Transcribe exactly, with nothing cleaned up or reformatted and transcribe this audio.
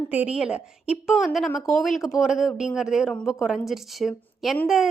தெரியலை. இப்போ வந்து நம்ம கோவிலுக்கு போகிறது அப்படிங்கிறதே ரொம்ப குறைஞ்சிருச்சு. எந்த.